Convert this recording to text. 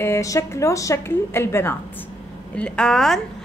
شكله شكل البنات. الآن.